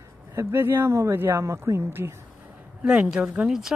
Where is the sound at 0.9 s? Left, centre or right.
Right.